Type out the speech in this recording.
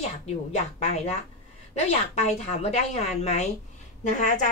อยากอยู่อยากไปละแล้วอยากไปถามว่าได้งานไหมนะคะอาจารย์